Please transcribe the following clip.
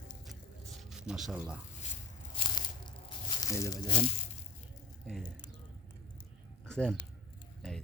মাশাআল্লাহ। এই যে ভাই দেখেন, এই যে দেখছেন। এই।